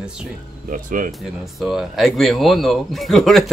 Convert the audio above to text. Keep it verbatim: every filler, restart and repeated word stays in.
Ministry. That's right. You know, so uh, I go home now. Glory.